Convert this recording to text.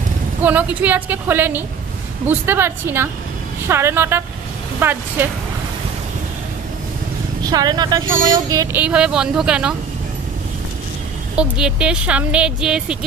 কোনো কিছুই আজকে খোলেনি, বুঝতে পারছি না। 9:30 বাজছে, 9:30টার সময়ও গেট এইভাবে বন্ধ কেন? ও গেটের সামনে যে